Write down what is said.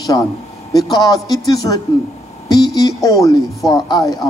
Because it is written, Be ye holy, for I am.